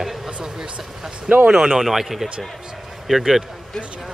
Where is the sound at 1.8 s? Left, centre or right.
Centre.